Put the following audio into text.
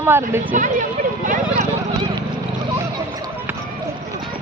இருந்துச்சு.